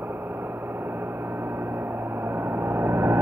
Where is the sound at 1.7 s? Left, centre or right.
Right.